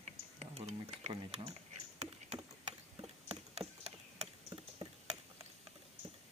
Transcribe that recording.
ஒரு மிக்ஸ் பண்ணிக்கலாம்.